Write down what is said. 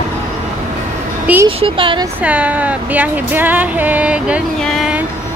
Tissue para sa biyahe-biyahe, ganyan.